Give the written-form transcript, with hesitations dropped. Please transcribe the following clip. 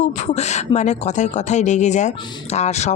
মানে কথায় কথায় রেগে যায়। আর সব।